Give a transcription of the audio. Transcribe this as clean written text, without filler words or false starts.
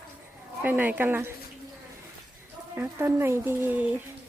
ไปไหนกันล่ะ เอาต้นไหนดี